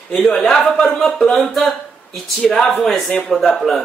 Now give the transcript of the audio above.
Ele olhava para uma planta e tirava um exemplo da planta.